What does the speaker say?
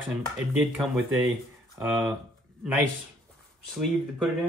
And it did come with a nice sleeve to put it in.